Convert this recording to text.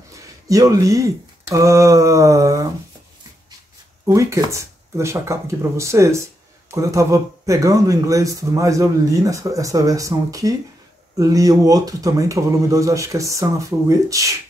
E eu li Wicked, vou deixar a capa aqui pra vocês. Quando eu tava pegando o inglês e tudo mais, eu li nessa essa versão aqui, li o outro também, que é o volume 2, eu acho que é Son of a Witch.